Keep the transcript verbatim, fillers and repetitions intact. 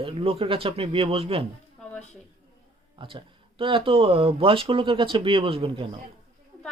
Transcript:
লোকের কাছে আপনি বিয়ে বসবেন? অবশ্যই। আচ্ছা, তো এত আহ, বয়স্ক লোকের কাছে বিয়ে বসবেন কেন?